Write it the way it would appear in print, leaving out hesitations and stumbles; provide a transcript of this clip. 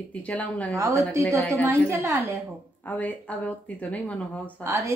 इतनी चलाऊं लगे। हाँ, उतनी तो तुम ही चला ले हो। अबे उतनी तो नहीं मनो हो। अरे।